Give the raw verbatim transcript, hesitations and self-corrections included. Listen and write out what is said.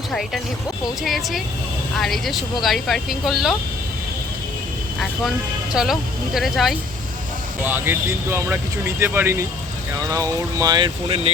শাড়িটা নেবো। পৌঁছে গেছি, আর এই যে শুভ গাড়ি পার্কিং করলো। এখন চলো ভিতরে যাই। তো আগের দিন তো আমরা কিছু নিতে পারিনি, কেননা ওর মায়ের ফোনে।